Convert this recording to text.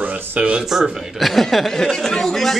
So that's perfect.